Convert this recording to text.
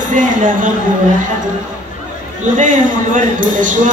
زين لا غربي ولا حضري، الغيم والورد والأشواق.